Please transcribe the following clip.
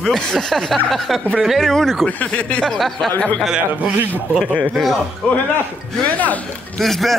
Viu? O primeiro e único. Valeu, galera. Vamos embora. Não, ô Renato, e o Renato? Espera.